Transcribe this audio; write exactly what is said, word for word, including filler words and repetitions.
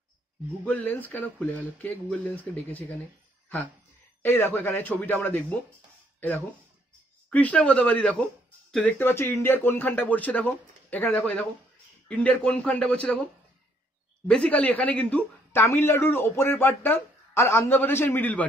Google lens কেন খুলে গেল? কে গুগল লেন্সকে ডেকেছে এখানে? হ্যাঁ, এই দেখো, এখানে ছবিটা আমরা দেখবো। এই দেখো কৃষ্ণা গোদাবরী, দেখো তো দেখতে পাচ্ছ ইন্ডিয়ার কোনখানটা পড়ছে, দেখো এখানে, দেখো এই দেখো ইন্ডিয়ার কোনখানটা পড়ছে, দেখো বেসিক্যালি এখানে কিন্তু তামিলনাড়ুর ওপরের পার্টটা আর অন্ধ্রপ্রদেশের মিডিল পার্ট।